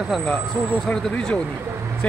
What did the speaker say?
さんが想像されてる以上に。